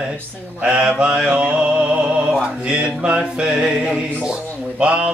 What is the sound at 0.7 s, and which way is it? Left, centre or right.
Mantra, right.